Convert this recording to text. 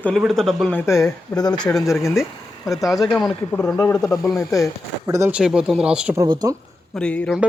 తొలి విడత డబ్బులను అయితే విడుదల చేయడం జరిగింది. మరి తాజాగా మనకి ఇప్పుడు రెండో విడత డబ్బులను అయితే విడుదల చేయబోతుంది రాష్ట్ర ప్రభుత్వం. మరి రెండో